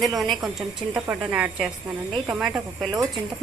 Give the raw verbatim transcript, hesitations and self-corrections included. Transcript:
ఇందులోనే కొంచెం చింతపండుని యాడ్ చేస్తున్నానండి. టొమాటో పప్పులో చింతపండు.